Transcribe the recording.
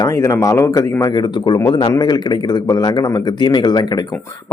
இதை நம்ம அளவுக்கு அதிகமாக எடுத்துக்கொள்ளும் போது நன்மைகள் கிடைக்கிறதுக்கு பதிலாக நமக்கு தீமைகள் தான் கிடைக்கும்.